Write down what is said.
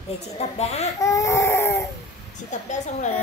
Để chị tập đã. Chị tập đã xong là.